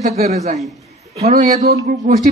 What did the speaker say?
गरज आहे. म्हणून या दोन गोष्टी.